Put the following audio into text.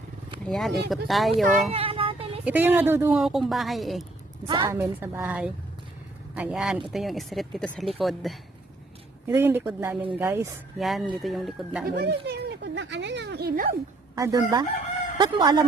Ayan, ikot tayo. Ito yung nadudungaw kong bahay eh. Sa amin, sa bahay. Ayan, ito yung street dito sa likod. Ito yung likod namin, guys. Yan, dito yung likod namin. Di ba dito yung likod ng ano, ng ilog? Ah, doon ba? Ba't mo alam?